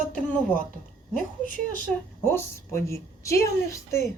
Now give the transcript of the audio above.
Темнувато. Не хочу я ще, господі, чи я не встиг.